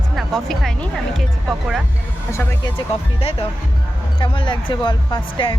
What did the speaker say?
না, কফি খাইনি, আমি খেয়েছি পকোড়া, আর সবাই খেয়েছে কফি, তাই তো? কেমন লাগছে বল ফার্স্ট টাইম?